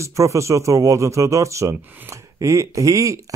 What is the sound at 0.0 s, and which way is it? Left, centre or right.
Speech, right.